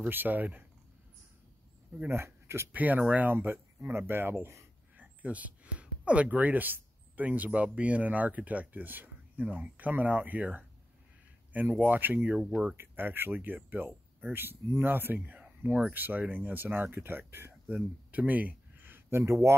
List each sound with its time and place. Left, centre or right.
0.0 s speech: right
2.0 s speech: right
2.7 s speech: right
4.9 s speech: right
11.8 s speech: right
12.7 s speech: right
17.6 s speech: right